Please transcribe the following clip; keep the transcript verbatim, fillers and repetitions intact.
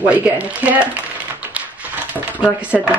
What you get in a kit. Like I said, the